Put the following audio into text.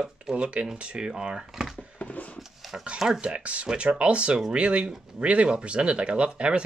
We'll look into our card decks, which are also really, really well presented. Like, I love everything.